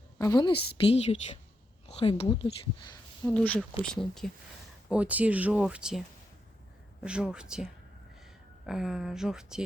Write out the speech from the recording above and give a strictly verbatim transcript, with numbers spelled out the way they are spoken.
А вони спіють. Хай будуть. Ну, дуже вкусненькі. Оці жовті. Жовті. Е, жовті.